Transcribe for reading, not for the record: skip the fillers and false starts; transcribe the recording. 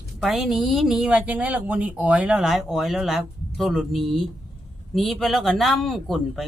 ไปหนีหนีว่าจังได๋ล่ะบ่หนี อ่อยลาวหลาย อ่อยลาวหลาย โตรถหนี หนีไปแล้วก็นำก้นไป